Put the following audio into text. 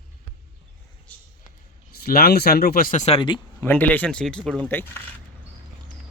Long sun roof వస్తుంది sir ఇది. Ventilation seats కూడా ఉంటాయి.